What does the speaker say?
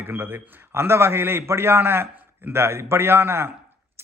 இருக்கின்றது. அந்த வகையிலே இப்படியான.